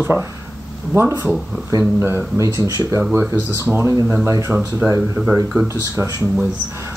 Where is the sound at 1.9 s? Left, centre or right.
Right.